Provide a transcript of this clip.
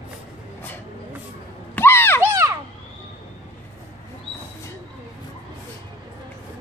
Yeah!